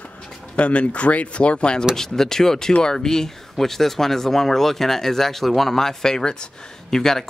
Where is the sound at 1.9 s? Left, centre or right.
Centre.